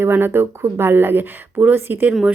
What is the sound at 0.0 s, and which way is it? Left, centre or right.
Speech, right.